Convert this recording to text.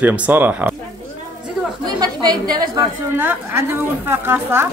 فيهم صراحة. المهم الحبايب دابا جبرتونا عندهم الفقاصه.